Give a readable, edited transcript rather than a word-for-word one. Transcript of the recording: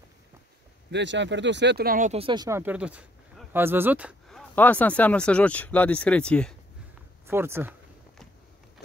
Deci am pierdut setul, am luat un set și l-am pierdut. Ați văzut? Asta înseamnă să joci la discreție. Forță.